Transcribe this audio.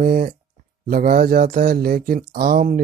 में लगाया जाता है, लेकिन आम।